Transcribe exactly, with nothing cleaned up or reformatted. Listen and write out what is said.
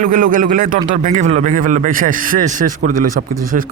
গেল গেল গেল, তোর তোর ভেঙে ফেললো, ভেঙে ফেললো, শেষ শেষ শেষ করে দিল, সব কিছু শেষ।